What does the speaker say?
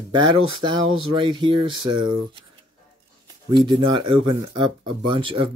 Battle Styles right here, so we did not open up a bunch of